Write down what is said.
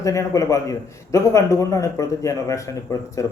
തന്നെയാണ് കൊലപാതകം ചെയ്യുന്നത്. ഇതൊക്കെ കണ്ടുകൊണ്ടാണ് ഇപ്പോഴത്തെ ജനറേഷൻ, ഇപ്പോഴത്തെ.